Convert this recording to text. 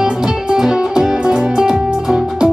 (no speech)